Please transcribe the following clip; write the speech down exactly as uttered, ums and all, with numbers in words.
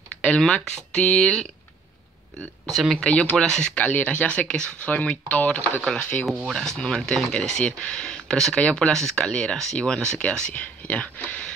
El Max Steel se me cayó por las escaleras. Ya sé que soy muy torpe con las figuras, no me lo tienen que decir. Pero se cayó por las escaleras y bueno, se queda así, ya.